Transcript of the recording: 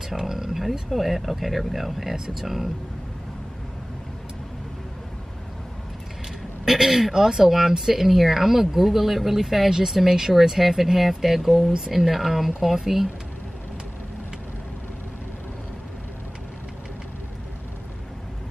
How do you spell it? Okay, there we go. Acetone. Also, while I'm sitting here, I'm gonna Google it really fast just to make sure it's half and half that goes in the coffee.